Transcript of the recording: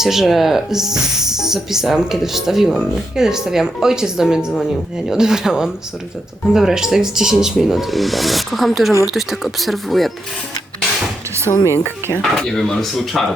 Że zapisałam, kiedy wstawiłam, nie? Kiedy wstawiłam? Ojciec do mnie dzwonił. Ja nie odebrałam, sorry za to. No dobra, jeszcze tak z 10 minut i damy. Kocham to, że Mortuś tak obserwuje. Czy są miękkie? Nie wiem, ale są czarne.